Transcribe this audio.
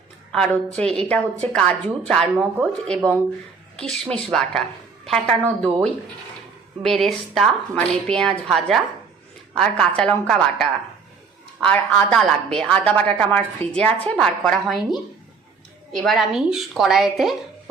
আর হচ্ছে এটা হচ্ছে কাজু, চারমগজ এবং কিশমিশ বাটা, ফেটানো দই, বেরেস্তা মানে পেঁয়াজ ভাজা আর কাঁচা লঙ্কা বাটা, আর আদা লাগবে। আদা বাটাটা আমার ফ্রিজে আছে, বার করা হয়নি। এবার আমি কড়াইতে